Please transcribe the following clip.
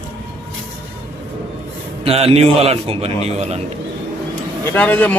হ্যাঁ, new Holland company, new Holland. এটার এই যে।